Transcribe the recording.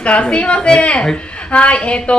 か。すいません。はい。